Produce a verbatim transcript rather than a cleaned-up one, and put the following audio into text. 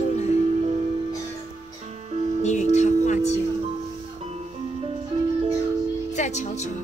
来，你与他化解了。再瞧瞧。